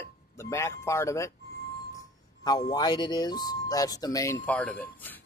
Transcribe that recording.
The back part of it, how wide it is, that's the main part of it.